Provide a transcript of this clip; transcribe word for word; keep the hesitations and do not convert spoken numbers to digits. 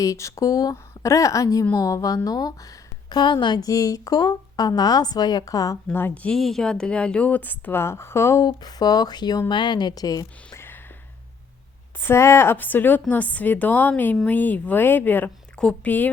Свічку реанімовану канадійку, а назва яка «Надія для людства» Hope for Humanity. Це абсолютно свідомий мій вибір купівлі.